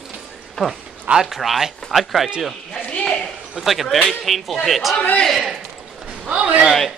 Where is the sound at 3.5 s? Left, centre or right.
Centre.